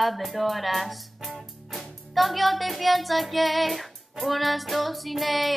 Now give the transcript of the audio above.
Sabedoras. Don Quijote piensa que unas Dulcinea.